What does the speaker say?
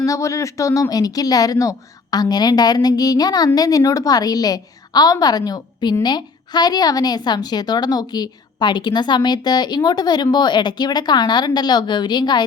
പോലൊരു ഇഷ്ടമൊന്നും എനിക്കില്ലായിരുന്നു. അങ്ങനെ ഉണ്ടായിരുന്നെങ്കിൽ ഞാൻ അന്നേ നിന്നോട് പറയില്ലേ, അവൻ പറഞ്ഞു. പിന്നെ ഹരി അവനെ സംശയത്തോടെ നോക്കി. പഠിക്കുന്ന സമയത്ത് ഇങ്ങോട്ട് വരുമ്പോൾ ഇടയ്ക്ക് ഇവിടെ കാണാറുണ്ടല്ലോ ഗൗരിയും.